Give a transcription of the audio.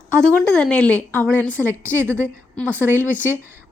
അതുകൊണ്ട് തന്നെയല്ലേ അവളെ എന്നെ സെലക്ട് ചെയ്തത് മസറയിൽ വെച്ച്.